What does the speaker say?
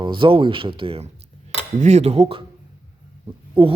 Залишити відгук. У.